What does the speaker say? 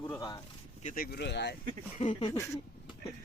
গুরু খায়। কেতে গুরু খায়।